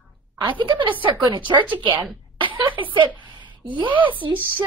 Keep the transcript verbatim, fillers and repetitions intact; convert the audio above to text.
I think I'm gonna start going to church again. I said, yes, you should.